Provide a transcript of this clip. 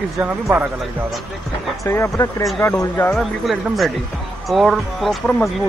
इस जगह भी 12 का लग जाएगा। तो ये अपना क्रैश गार्ड हो जाएगा बिल्कुल एकदम रेडी और प्रॉपर मजबूत।